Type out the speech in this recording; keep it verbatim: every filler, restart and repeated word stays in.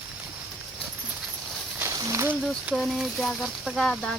ముళ్ళులు చూసుకొని జాగ్రత్తగా దా.